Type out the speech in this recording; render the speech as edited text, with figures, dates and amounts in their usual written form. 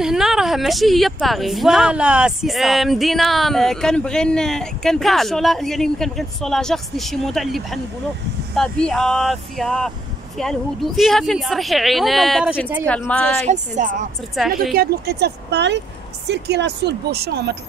هنا راه ماشي هي باري. Voilà، c'est ça. مدينة. كنبغي يعني كنبغي نتسولاجا، خصني شي موضوع اللي بحال نقولوا طبيعة فيها الهدوء، فيها فين تسرحي عينك، فين تكالماي، شحال الساعة ترتاحي. حنا درك هاد الوقيته في باري ال circulation، ال bouchon ما.